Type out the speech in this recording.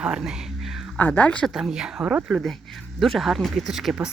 Гарний. А далі там є город людей. Дуже гарні квіточки.